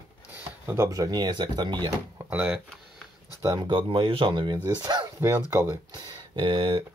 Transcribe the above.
No dobrze, nie jest jak Tamiya, ale dostałem go od mojej żony, więc jest wyjątkowy.